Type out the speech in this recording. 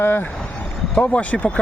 To właśnie pokazuje.